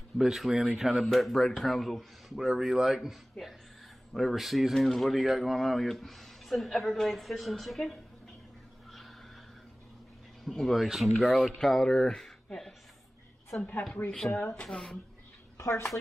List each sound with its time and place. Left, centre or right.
0.2 s speech: centre
10.4 s speech: centre
13.6 s a woman's voice: left
14.7 s speech: centre
15.5 s a sound: left